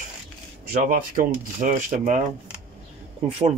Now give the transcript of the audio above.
Já vai ficando de vez também. Conforme.